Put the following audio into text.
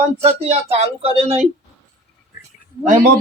બંધ થતી, આ ચાલુ કરે નહીં. એમાં.